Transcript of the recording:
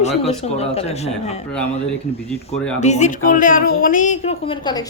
সুন্দর সুন্দর করা আছে। হ্যাঁ, আপনারা আমাদের এখানে ভিজিট করে আরো ভিজিট করলে আরো অনেক রকমের কালেকশন।